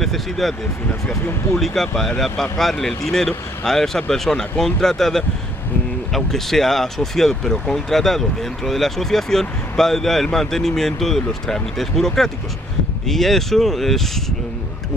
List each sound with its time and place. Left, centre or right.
0.0 s speech: centre
1.6 s speech: centre